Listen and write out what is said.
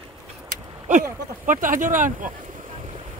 Patah joran.